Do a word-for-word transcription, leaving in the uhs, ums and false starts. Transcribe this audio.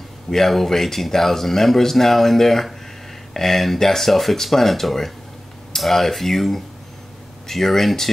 We have over eighteen thousand members now in there, and that's self-explanatory. Uh, if you if you're into